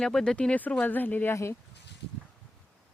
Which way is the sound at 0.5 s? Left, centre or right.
Left.